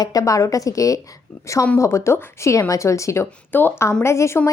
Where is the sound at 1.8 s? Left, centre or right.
Left.